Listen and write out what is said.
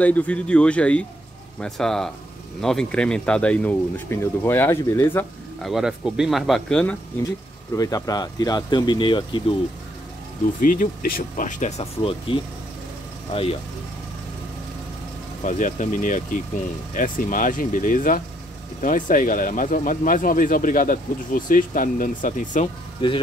Aí do vídeo de hoje aí, com essa nova incrementada aí nos pneus do Voyage, beleza? Agora ficou bem mais bacana. Aproveitar para tirar a thumbnail aqui do vídeo. Deixa eu pastar essa flor aqui. Aí, ó. Fazer a thumbnail aqui com essa imagem, beleza? Então é isso aí, galera. Mais uma vez, obrigado a todos vocês que estão dando essa atenção. Desejo